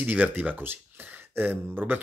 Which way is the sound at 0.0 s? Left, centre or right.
Right.